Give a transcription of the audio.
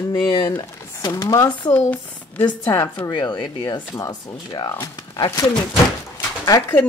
And then some mussels. This time for real, it is mussels, y'all. I couldn't